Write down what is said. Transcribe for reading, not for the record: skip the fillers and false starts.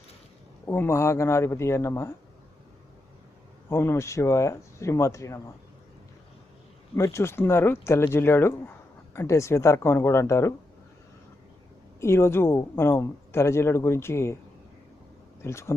ఓం మహాగణాధిపతి నమః. ఓం నమః శివాయ. శ్రీమాత్రి నమః. మీరు చూస్తున్నారు తెల్ల జిల్లేడు, అంటే శ్వేతార్కం అని కూడా అంటారు. ఈరోజు మనం తెల్ల జిల్లేడు గురించి తెలుసుకుందాం.